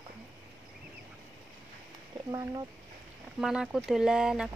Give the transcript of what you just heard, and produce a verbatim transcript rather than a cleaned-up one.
Dek manut. Mana aku dolan, aku.